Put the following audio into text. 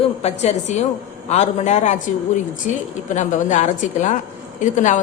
பச்சரிசியும் 6 மணி நேரம் ஆச்சு ஊறிக்கிச்சு. இப்போ நம்ம வந்து அரைச்சிக்கலாம். இதுக்கு நான்.